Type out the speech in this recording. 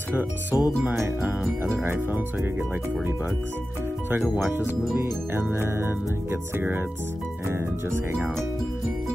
Sold my other iPhone so I could get like 40 bucks so I could watch this movie and then get cigarettes and just hang out.